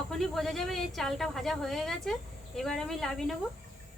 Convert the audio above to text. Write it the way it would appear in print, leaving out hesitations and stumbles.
তখনই বোঝা যাবে এই চালটা ভাজা হয়ে গেছে। এবার আমি লাবিয়ে নেবো।